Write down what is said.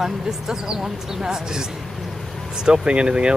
Just doesn't want to know. It's just stopping anything else.